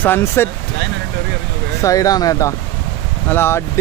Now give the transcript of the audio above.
Sunset സൈഡാണ് കേട്ടാ. നല്ല.